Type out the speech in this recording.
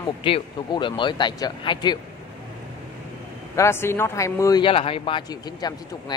1 triệu, thu cũ đổi mới tài trợ 2 triệu. Galaxy Note 20 giá là 23 triệu 990 ngàn.